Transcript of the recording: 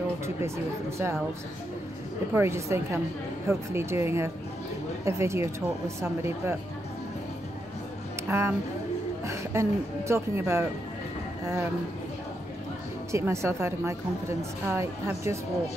All too busy with themselves. They probably just think I'm hopefully doing a video talk with somebody, but and talking about taking myself out of my confidence, I have just walked.